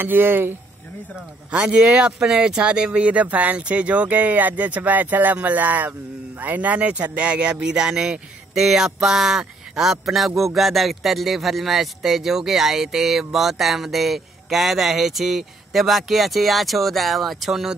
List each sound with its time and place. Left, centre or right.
0.0 s speech: right
1.5 s speech: right
2.1 s speech: centre